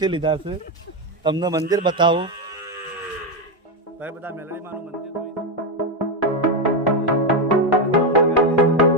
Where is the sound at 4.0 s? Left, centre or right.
Centre.